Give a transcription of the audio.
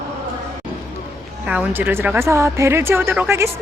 라운지로 들어가서 배를 채우도록 하겠습니다.